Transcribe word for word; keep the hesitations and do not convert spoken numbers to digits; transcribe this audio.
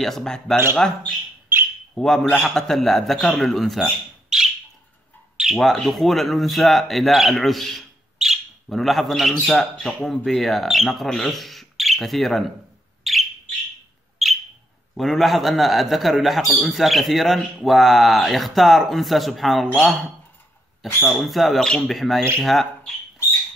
أصبحت بالغة هو ملاحقة الذكر للأنثى ودخول الأنثى إلى العش. ونلاحظ أن الأنثى تقوم بنقر العش كثيرا، ونلاحظ أن الذكر يلاحق الأنثى كثيرا ويختار أنثى، سبحان الله، يختار أنثى ويقوم بحمايتها.